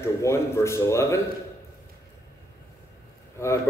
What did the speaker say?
1, verse 11.